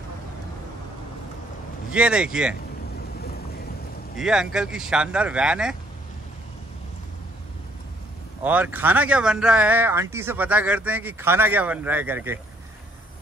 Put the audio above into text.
ये देखिए, ये अंकल की शानदार वैन है। और खाना क्या बन रहा है, आंटी से पता करते हैं कि खाना क्या बन रहा है करके।